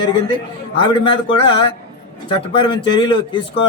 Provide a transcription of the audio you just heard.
జరిగింది. ఆవిడ మీద కూడా చట్టపరమైన చర్యలు తీసుకోవాలి.